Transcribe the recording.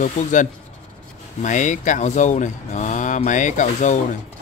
Quốc dân. Máy cạo râu này, đó, máy cạo râu này.